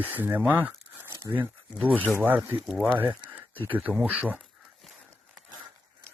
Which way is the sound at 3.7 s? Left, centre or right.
Right.